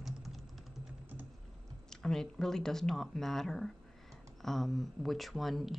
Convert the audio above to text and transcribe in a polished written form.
I mean, it really does not matter which one.